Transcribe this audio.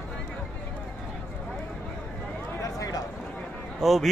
ओ।